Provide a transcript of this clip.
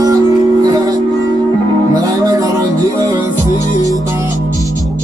Mira, dime Karol G, bebecita.